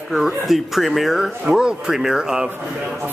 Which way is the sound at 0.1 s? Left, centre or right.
Centre.